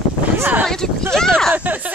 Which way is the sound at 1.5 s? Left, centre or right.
Right.